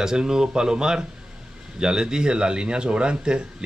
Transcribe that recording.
Hace el nudo palomar, ya les dije, la línea sobrante.